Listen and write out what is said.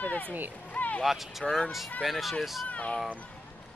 For this meet? Lots of turns, finishes.